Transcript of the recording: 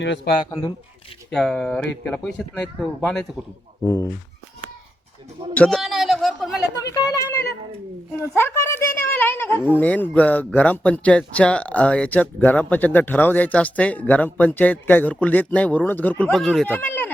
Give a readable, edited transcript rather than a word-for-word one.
वेळेस पाया खांदून त्या रयत त्याला पैसेच नाहीत तर बांधायचं कुठून? सध्या आणायला घरकुल म्हणलं, तुम्ही काय आणायला? सरकार देण्यावाला आहे ना घरकुल. मेन ग्रामपंचायतच्या याच्यात ग्रामपंचायतला ठराव द्यायचा असते. ग्रामपंचायत काय घरकुल देत नाही, वरूनच घरकुल मंजूर येतात. म्हणले.